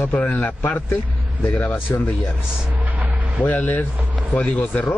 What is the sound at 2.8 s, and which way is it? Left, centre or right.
Vehicle, right.